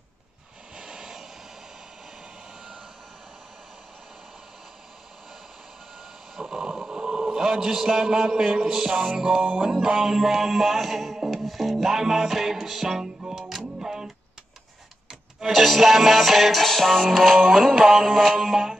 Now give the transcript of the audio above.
You're just like my favorite song going round, round my head. Like my favorite song going round. You're just like my favorite song going round, round my.